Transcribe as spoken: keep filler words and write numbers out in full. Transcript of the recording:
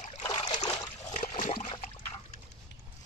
(no speech)